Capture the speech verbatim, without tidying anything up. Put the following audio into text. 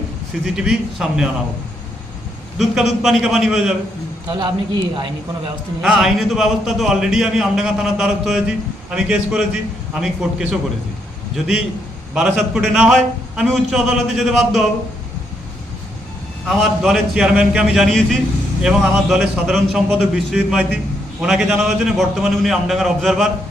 CCTV সামনে আনা হোক, দুধ কা দুধ পানি কা পানি হয়ে যাবে। তাহলে আপনি কি আইনি কোনো ব্যবস্থা নিয়েছেন? হ্যাঁ, আইনে তো ব্যবস্থা তো অলরেডি আমি আমডাঙ্গা থানার দ্বারস্থ হয়েছি, আমি কেস করেছি, আমি কোর্ট কেসও করেছি। যদি বারাসাত কোর্টে না হয় আমি উচ্চ আদালতে যেতে বাধ্য হব। আমার দলের চেয়ারম্যানকে আমি জানিয়েছি এবং আমার দলের সাধারণ সম্পাদক বিশ্বজিৎ মাইতি, ওনাকে জানানোর জন্য, বর্তমানে উনি আমডাঙ্গার অবজারভার।